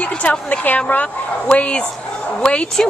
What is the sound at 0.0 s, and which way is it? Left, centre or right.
A woman's voice, left.